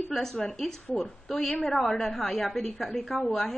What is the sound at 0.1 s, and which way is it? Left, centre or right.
A woman's voice, centre.